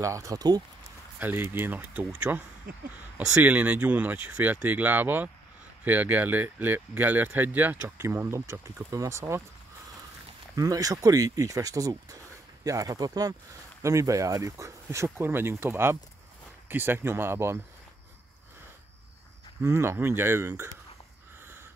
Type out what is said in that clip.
Látható, eléggé nagy tócsa. A szélén egy jó nagy féltéglával, fél Gellért heggyel, csak kimondom, csak kiköpöm a szavat. Na és akkor így fest az út. Járhatatlan, de mi bejárjuk. És akkor megyünk tovább, Kiszek nyomában. Na, mindjárt jövünk.